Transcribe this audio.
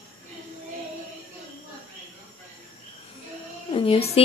And you see.